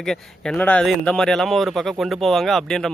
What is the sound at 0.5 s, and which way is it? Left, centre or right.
Speech, left.